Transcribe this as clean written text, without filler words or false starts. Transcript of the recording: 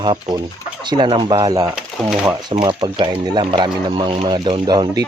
Hapon, sila nang bahala kumuha sa mga pagkain nila. Marami namang mga dahon-dahon dito.